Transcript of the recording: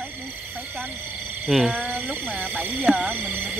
Phải canh. Ừ. Lúc mà 7 giờ mình.